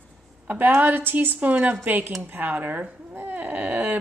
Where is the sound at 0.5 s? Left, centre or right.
Right.